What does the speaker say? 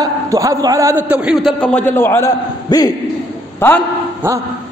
تحافظ على هذا التوحيد وتلقى الله جل وعلا به. قال ها.